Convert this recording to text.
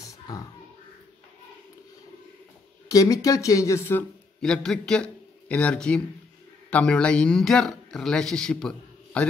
ആ chemical ചേഞ്ചസും electric എനർജിയും തമ്മിലുള്ള ഇന്റർ റിലേഷൻഷിപ്പ്. അതിന്.